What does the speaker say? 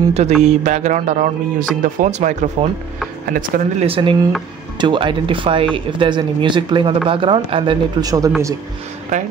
To the background around me using the phone's microphone, and it's currently listening to identify if there's any music playing on the background, and then it will show the music. Right.